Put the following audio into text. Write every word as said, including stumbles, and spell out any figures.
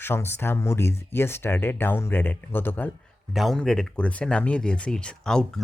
সংস্থা Moody's yesterday downgraded, গতকাল downgraded করেছে, নামিয়ে দিয়েছে, ইটস আউটলুক।